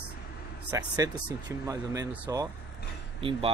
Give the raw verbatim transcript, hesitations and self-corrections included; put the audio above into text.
sessenta centímetros mais ou menos só embaixo.